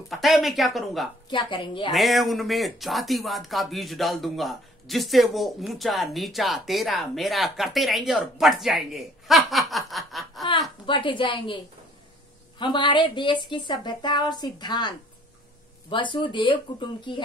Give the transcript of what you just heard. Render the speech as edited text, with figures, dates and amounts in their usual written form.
पता है मैं क्या करूंगा? क्या करेंगे आप? मैं उनमें जातिवाद का बीज डाल दूंगा, जिससे वो ऊंचा नीचा तेरा मेरा करते रहेंगे और बढ़ जाएंगे। हाँ, बढ़ जाएंगे। हमारे देश की सभ्यता और सिद्धांत वसुधैव कुटुंब की है।